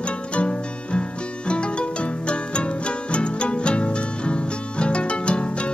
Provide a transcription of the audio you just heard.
(no speech)